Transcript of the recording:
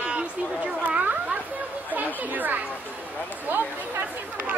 You see the giraffe? Why can't we take the giraffe? Well, because he's a